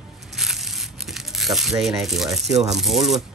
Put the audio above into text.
Cặp dây này thì gọi là siêu hầm hố luôn.